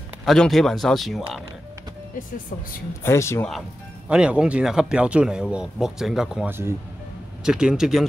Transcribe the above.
啊，这种铁板烧伤红的，彼色素伤。彼伤红。啊，你若讲真正较标准的有无？目前甲看是这间。